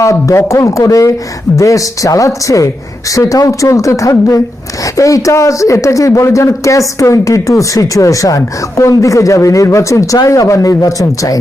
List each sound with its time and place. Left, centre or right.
0.0 s speech: left